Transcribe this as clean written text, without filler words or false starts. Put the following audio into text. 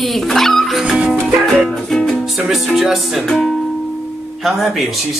So, Mr. Justin, how happy is she?